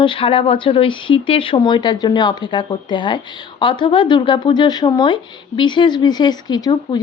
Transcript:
সারা বছর ওই শীতের সময়টার জন্য অপেক্ষা করতে হয়, অথবা দুর্গাপুজোর সময় বিশেষ বিশেষ কিছু।